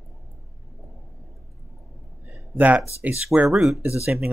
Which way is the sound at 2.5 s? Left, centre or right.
Right.